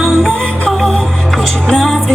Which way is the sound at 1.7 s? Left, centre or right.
Centre.